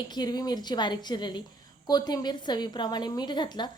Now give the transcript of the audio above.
एक हिरवी मिरची बारीक चिरलेली, कोथिंबीर, चवीप्रमाणे मीठ घातलं.